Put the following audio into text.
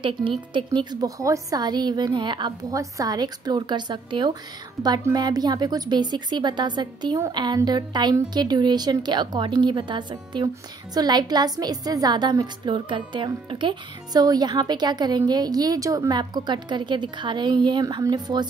Techniques बहुत सारी even है, आप बहुत सारे एक्सप्लोर कर सकते हो, बट मैं अभी यहाँ पे कुछ बेसिक्स ही बता सकती हूँ एंड टाइम के ड्यूरेशन के अकॉर्डिंग ही बता सकती हूँ। सो लाइव क्लास में इससे ज़्यादा हम एक्सप्लोर करते हैं। ओके, सो यहाँ पे क्या करेंगे, ये जो मैं आपको कट करके दिखा रही हूँ, ये हमने फर्स्ट